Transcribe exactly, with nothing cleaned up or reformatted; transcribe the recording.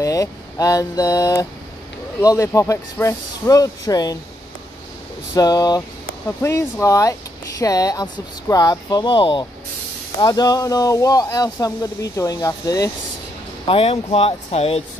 And the Lollipop Express road train. So please like, share and subscribe for more. I don't know what else I'm going to be doing after this. I am quite tired, so.